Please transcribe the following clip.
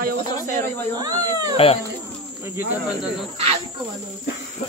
Yo uso cero. Allá.